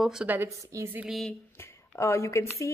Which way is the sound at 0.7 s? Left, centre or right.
Right.